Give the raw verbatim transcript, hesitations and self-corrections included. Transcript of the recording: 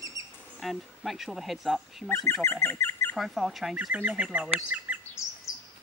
And make sure the head's up. She mustn't drop her head. Profile changes when the head lowers.